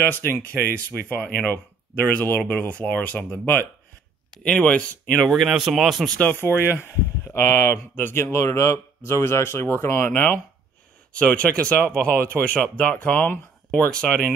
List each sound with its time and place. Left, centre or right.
0.1 s speech: left
5.2 s speech: centre
6.1 s speech: left
10.1 s speech: centre